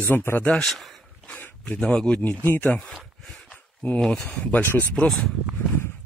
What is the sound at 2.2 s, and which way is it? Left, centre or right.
Speech, left.